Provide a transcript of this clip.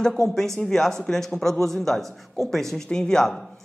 Ainda compensa enviar se o cliente comprar duas unidades. Compensa, a gente tem enviado.